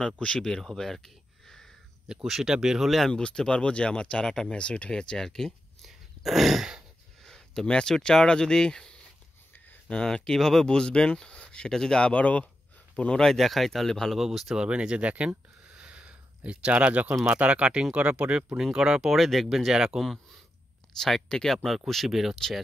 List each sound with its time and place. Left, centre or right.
0.2 s speech: centre
0.6 s a sound: centre
2.2 s speech: centre
3.1 s speech: centre
5.9 s a sound: centre
7.2 s a sound: centre
7.6 s speech: centre
9.5 s a sound: left
9.9 s speech: centre
13.2 s speech: centre
14.1 s speech: centre
14.6 s speech: centre
18.6 s speech: centre
21.0 s speech: centre